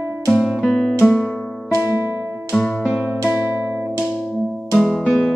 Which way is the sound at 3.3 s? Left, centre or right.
Right.